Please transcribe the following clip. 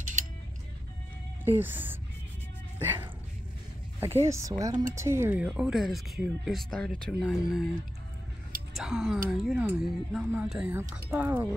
It's, I guess, sweater material. Oh, that is cute. It's $32.99. Darn, you don't need no more damn clothes.